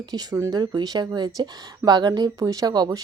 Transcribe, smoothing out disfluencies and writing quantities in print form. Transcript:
কি সুন্দর পুঁইশাক হয়েছে। বাগানের পুঁইশাক অবশ্যই।